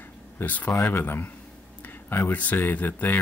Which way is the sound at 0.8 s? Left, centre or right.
Left.